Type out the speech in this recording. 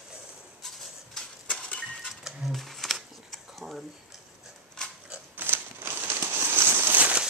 Card.